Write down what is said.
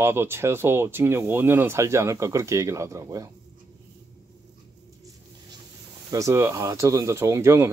와도 최소 징역 5년은 살지 않을까 그렇게 얘기를 하더라고요. 그래서 저도 이제 좋은 경험.